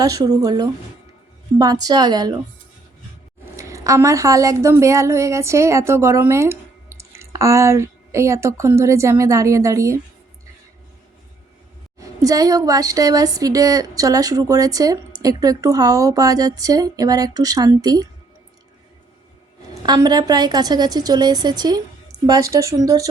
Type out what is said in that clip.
শুরু হলো, বাঁচা গেল। আমার হাল একদম বেহাল হয়ে গেছে এত গরমে আর এই এতক্ষণ ধরে জ্যামে দাঁড়িয়ে দাঁড়িয়ে। যাই হোক, বাসটা এবার স্পিডে চলা শুরু করেছে, একটু একটু হাওয়াও পাওয়া যাচ্ছে, এবার একটু শান্তি। আমরা প্রায় কাছাকাছি চলে এসেছি। বাসটা সুন্দর।